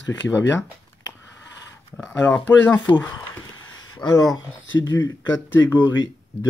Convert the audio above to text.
Qui va bien. Alors pour les infos, alors c'est du catégorie 2.